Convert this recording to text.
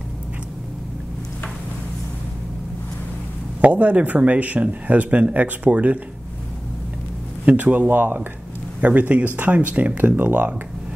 All that information has been exported into a log. Everything is timestamped in the log.